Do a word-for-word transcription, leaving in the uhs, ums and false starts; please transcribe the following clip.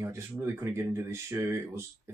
I just really couldn't get into this shoe. It was